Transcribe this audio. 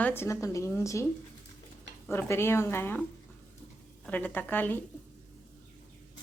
சின்ன துண்டு இஞ்சி, ஒரு பெரிய வெங்காயம், 2 தக்காளி.